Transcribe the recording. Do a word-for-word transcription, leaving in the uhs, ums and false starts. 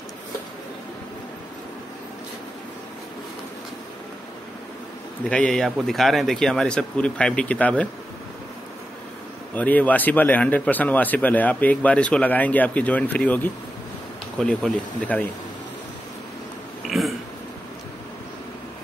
दिखाइए, ये आपको दिखा रहे हैं। देखिए हमारी सब पूरी फाइव डी किताब है और ये वॉशेबल है, hundred percent washable है। आप एक बार इसको लगाएंगे आपकी जॉइंट फ्री होगी। खोलिए खोलिए, दिखा रही है।